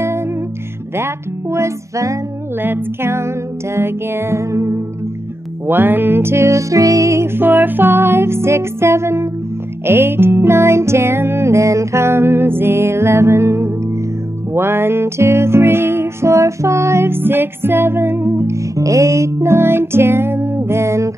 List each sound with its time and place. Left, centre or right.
0.9 s speech: right
2.6 s music: right
5.7 s music: right